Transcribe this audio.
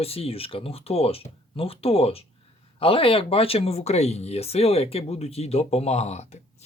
Росіюшка, ну хто ж? Ну хто ж? Але, як бачимо, в Україні є сили, які будуть їй допомагати.